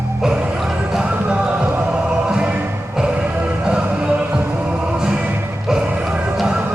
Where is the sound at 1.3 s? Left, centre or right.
Centre.